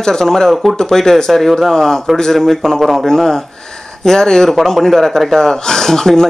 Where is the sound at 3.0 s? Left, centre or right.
Centre.